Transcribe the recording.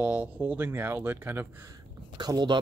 Holding the outlet, kind of cuddled up.